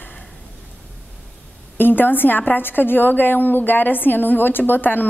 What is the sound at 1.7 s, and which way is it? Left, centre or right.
A woman's voice, left.